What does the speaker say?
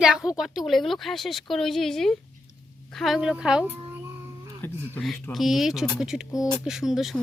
দেখো কতগুলো, এগুলো খাওয়া শেষ করো। ওই যে, এই যে খাও, এগুলো খাও। কি ছুটকু ছুটকু, কি সুন্দর সুন্দর।